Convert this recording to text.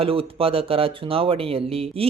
ಹಾಲು ಉತ್ಪಾದಕರ ಚುನಾವಣೆಯಲ್ಲಿ ಈ.